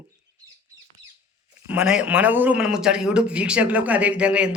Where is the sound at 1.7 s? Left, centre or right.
Centre.